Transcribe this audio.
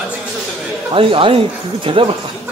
아니, 그거 대답을.